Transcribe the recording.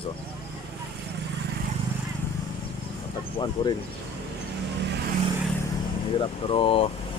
So, natagpuan ko rin. Hirap pero.